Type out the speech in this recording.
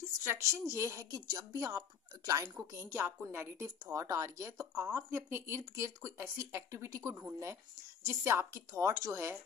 Distraction ये है कि जब भी आप क्लाइंट को कहें कि आपको नेगेटिव थॉट आ रही है, तो आपने अपने इर्द गिर्द कोई ऐसी एक्टिविटी को ढूंढना है जिससे आपकी थॉट जो है।